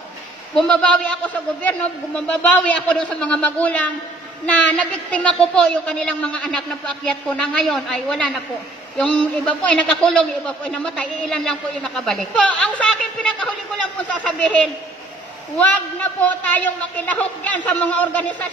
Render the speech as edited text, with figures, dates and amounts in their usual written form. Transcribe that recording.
Bumabawi ako sa gobyerno, bumabawi ako doon sa mga magulang na nabiktima ko po yung kanilang mga anak na paakyat ko na ngayon ay wala na po. Yung iba po ay nakakulong, yung iba po ay namatay, iilan lang po yung nakabalik. Po, ang sa akin pinakahuli ko lang po sasabihin, huwag na po tayong makilahok dyan sa mga organisasyon.